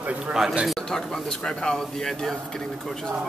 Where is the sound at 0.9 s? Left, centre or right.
Centre.